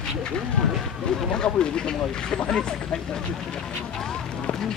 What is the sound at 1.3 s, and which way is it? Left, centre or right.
Speech, left.